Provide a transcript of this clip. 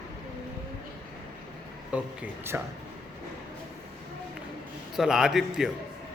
Okay, छान. चला आदित्य.